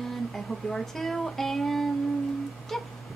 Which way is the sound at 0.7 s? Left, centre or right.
Centre.